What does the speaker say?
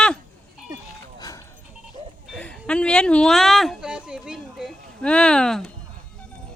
มันเวียนหัว แล้วสิวินดิ เออ